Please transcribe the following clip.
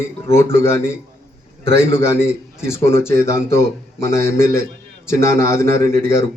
రోడ్లు కానీ డ్రైన్లు కానీ తీసుకొని వచ్చే దాంతో మన ఎమ్మెల్యే చిన్నాన ఆదినారాయణ రెడ్డి గారు.